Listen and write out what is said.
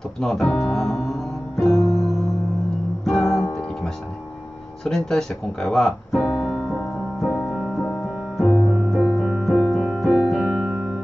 トップの歌がタンタンタンっていきましたね。それに対して今回は。